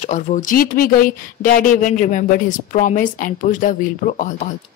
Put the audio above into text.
और वो जीत भी गई। Daddy even remembered his promise and pushed the wheelbarrow all.